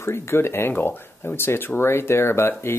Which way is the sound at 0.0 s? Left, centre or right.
Left.